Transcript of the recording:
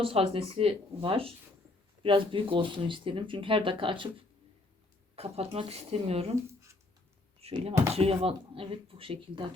Haznesi var. Biraz büyük olsun istedim. Çünkü her dakika açıp kapatmak istemiyorum. Şöyle açıyor. Evet, bu şekilde.